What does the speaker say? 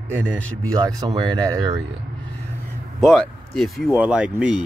And then it should be like somewhere in that area. But if you are like me